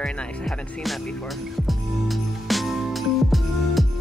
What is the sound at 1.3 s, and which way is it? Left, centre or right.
Music, centre.